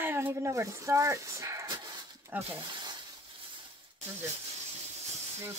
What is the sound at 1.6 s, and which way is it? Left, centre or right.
Dog, right.